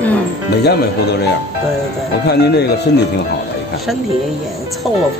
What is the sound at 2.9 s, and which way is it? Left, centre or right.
Speech, left.